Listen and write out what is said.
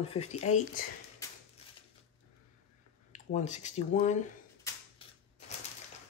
158, 161.